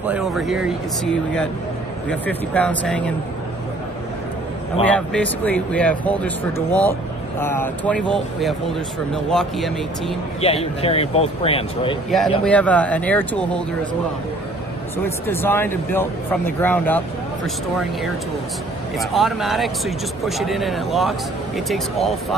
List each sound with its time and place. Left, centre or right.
0.0 s speech: centre
4.8 s speech: centre
10.4 s speech: centre
12.1 s speech: centre
15.0 s speech: centre
18.9 s speech: centre